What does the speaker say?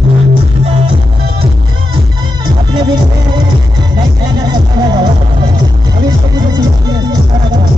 अपने बीच में नए कलाकार सबसे। अभी।